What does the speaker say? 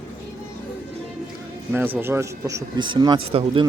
Незважаючи на те, що 18 година.